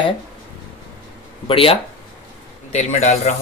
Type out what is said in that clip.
है, बढ़िया। तेल में डाल रहा हूँ।